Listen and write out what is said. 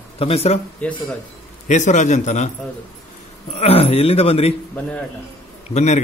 ತಮ್ಮ ಹೆಸರು? ಯೇಸುರಾಜ್. ಹೇಸುರಾಜ್ ಅಂತನಾ? ಹೌದು. ಎಲ್ಲಿಂದ ಬಂದ್ರಿ? ಬನ್ನೇರಾಟ. ಬನ್ನೇರು.